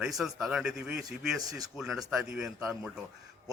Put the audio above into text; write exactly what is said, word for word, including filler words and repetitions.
Licence ತಗೊಂಡಿದ್ದೀವಿ, C B S C school ನಡೆಸ್ತಾ ಇದ್ದೀವಿ ಅಂತ ಅಂದ್ಬಿಟ್ಟು.